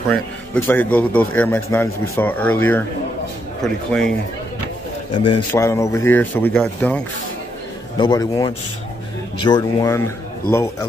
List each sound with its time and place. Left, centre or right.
0.1 s a man's voice: centre
5.5 s a man's voice: centre
8.0 s a man's voice: centre